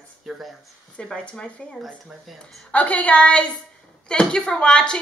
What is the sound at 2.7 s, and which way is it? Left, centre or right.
Speech, left.